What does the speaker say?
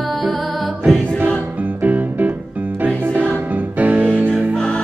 Raise it up, raise it up.